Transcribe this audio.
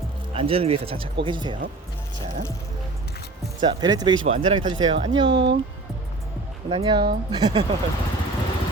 안전을 위해서 장착 꼭 해주세요. 자, 베네트 125 안전하게 타주세요. 안녕. 안녕.